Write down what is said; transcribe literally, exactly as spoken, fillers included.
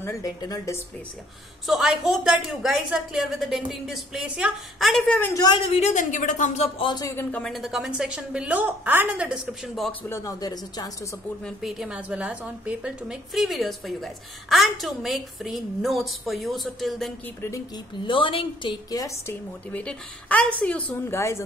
Dentinal dysplasia. So I hope that you guys are clear with the dentine dysplasia, and if you have enjoyed the video, then give it a thumbs up. Also, you can comment in the comment section below and in the description box below. Now there is a chance to support me on Paytm as well as on PayPal to make free videos for you guys and to make free notes for you. So till then, keep reading, keep learning, take care, stay motivated. I'll see you soon, guys.